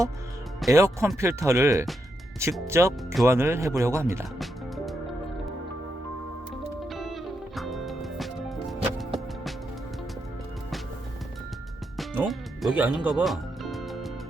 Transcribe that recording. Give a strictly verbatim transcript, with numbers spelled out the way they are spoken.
에어컨 필터를 직접 교환을 해보려고 합니다. 어? 여기 아닌가 봐.